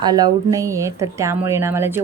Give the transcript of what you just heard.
Allowed नाही आहे, तर त्यामुळे ना मला जे.